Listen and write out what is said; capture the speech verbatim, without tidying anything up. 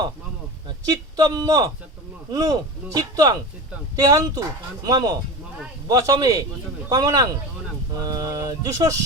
মম চিত্তম চত্তম নু চিত্তং চিত্তং তেহন্তু মম মম বসমে কমনাং কমনাং। জুষস।